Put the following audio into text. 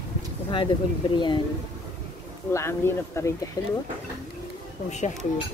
وهذا هو البرياني، والله عاملينه بطريقة حلوة ومشهية.